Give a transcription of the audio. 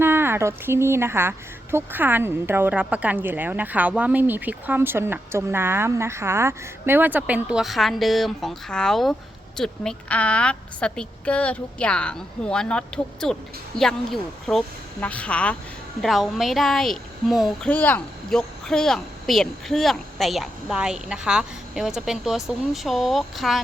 หน้ารถที่นี่นะคะ ทุกคันเรารับประกันอยู่แล้วนะคะ ว่าไม่มีพลิกคว่ำชนหนักจมน้ำนะคะ ไม่ว่าจะเป็นตัวคานเดิมของเขาจุดเมคอาร์คสติกเกอร์ทุกอย่าง หัวน็อตทุกจุดยังอยู่ครบนะคะ เราไม่ได้โมเครื่องยกเครื่อง เปลี่ยนเครื่องแต่อย่างใดนะคะ ไม่ว่าจะเป็นตัวซุ้มโช้คคาน